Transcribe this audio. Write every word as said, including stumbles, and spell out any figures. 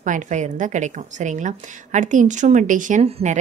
Point five இருந்தால் கிடைக்கும், சரிங்களா? அடுத்து இன்ஸ்ட்ருமெண்டேஷன் நிறைய.